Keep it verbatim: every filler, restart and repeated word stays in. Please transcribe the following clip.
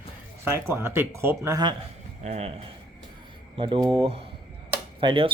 ซ้ายขวาติดครบนะฮะ อ่า มาดู ไฟเลี้ยว